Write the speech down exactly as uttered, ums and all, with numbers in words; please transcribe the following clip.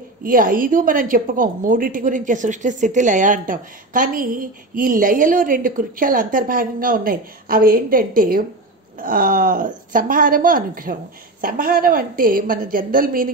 ఈ ఐదు మనం చెప్పుకోం, మూడిటి గురించి సృష్టి స్థితి లయ అంటాం. కానీ ఈ లయలో రెండు కృత్యాలు అంతర్భాగంగా ఉన్నాయి. అవి ఏంటంటే సంహారము, అనుగ్రహం. సంహారం అంటే మన జనరల్ మీనింగ్.